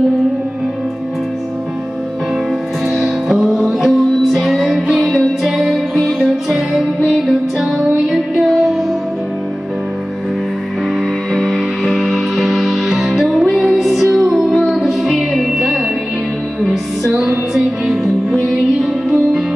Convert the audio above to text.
Oh no, tell me, no, tell me, no, tell me, no, don't you know? The way so wanna feel about you is something in the way you move.